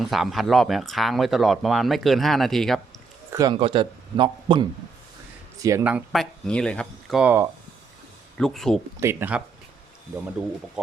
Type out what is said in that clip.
3,000 รอบเนี่ยค้างไว้ตลอดประมาณไม่เกิน 5 นาทีครับ เครื่องก็จะน็อกปึ้ง เสียงดังแป๊กอย่างนี้เลยครับ ก็ ลูกสูบติดนะครับ เดี๋ยวมาดูอุปกรณ์